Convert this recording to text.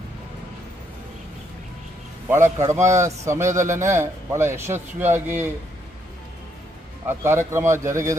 ಭಾಳ ಕಡಿಮೆ ಸಮಯದಲ್ಲೇ ಭಾಳ ಯಶಸ್ವಿಯಾಗಿ ಆ ಕಾರ್ಯಕ್ರಮ ಜರುಗಿದೆ.